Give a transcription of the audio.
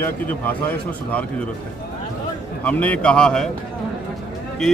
की जो भाषा है इसमें सुधार की जरूरत है। हमने ये कहा है कि।